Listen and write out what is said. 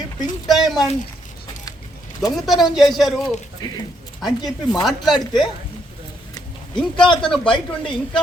Pink diamond దొంగతనం చేశారు అని చెప్పి మాట్లాడితే ఇంకా అతను బయట ఉండి ఇంకా.